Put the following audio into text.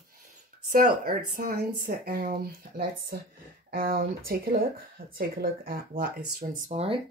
So, Earth signs, let's take a look. Take a look at what is transpiring.